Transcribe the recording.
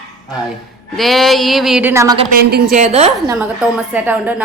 Hi. ദേ ഈ വീട് നമുക്ക് പെയിന്റിങ് ചെയ്ത് നമുക്ക് തോമസ് ചേട്ടാ ഉണ്ട്.